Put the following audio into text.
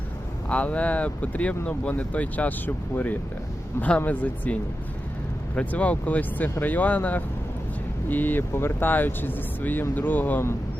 Але потрібно, бо не той час, щоб хворіти. Мами зацінять. Працював колись в цих районах і, повертаючись зі своїм другом.